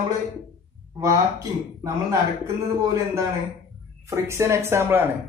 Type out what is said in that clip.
Walking, നമ്മൾ നടക്കുന്നത് പോലെ എന്താണ്? ഫ്രിക്ഷൻ എക്സാമ്പിൾ ആണ്.